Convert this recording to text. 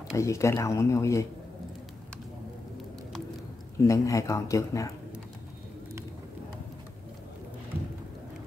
Tại vì cái lòng nha quý vị. Nứng hai con trước nè.